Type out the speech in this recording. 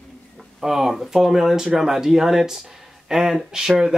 Follow me on Instagram at dhunitz and share